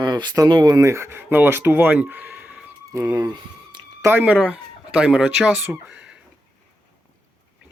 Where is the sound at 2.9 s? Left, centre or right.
Right.